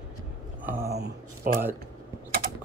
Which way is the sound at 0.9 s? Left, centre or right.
Right.